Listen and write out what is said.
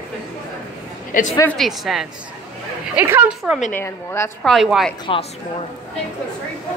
It's 50 cents. It comes from an animal. That's probably why it costs more.